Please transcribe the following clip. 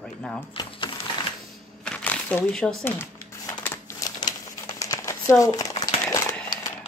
Right now. So we shall see. So.